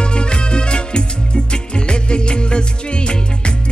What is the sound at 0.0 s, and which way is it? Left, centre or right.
Music, left.